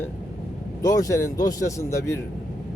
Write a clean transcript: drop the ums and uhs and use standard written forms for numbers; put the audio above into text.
Dorse'nin dosyasında bir